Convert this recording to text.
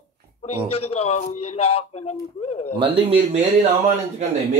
ఇప్పుడు ఇంకెందుకు రా బాబు, ఇవన్నీ అవసరంగా మీకు? మళ్ళీ మీరు మేరీని అవమానించకండి.